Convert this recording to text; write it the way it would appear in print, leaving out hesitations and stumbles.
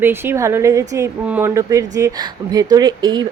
বেশি ভালো লেগেছে এই মণ্ডপের যে ভেতরে এই।